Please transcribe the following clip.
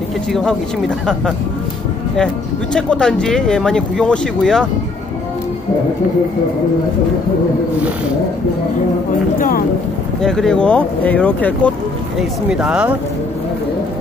이렇게 지금 하고 계십니다. 예, 유채꽃 단지, 예, 많이 구경 오시고요. 완전. 예, 그리고 예, 이렇게 꽃, 예, 있습니다.